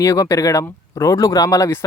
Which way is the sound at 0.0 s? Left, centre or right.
Left.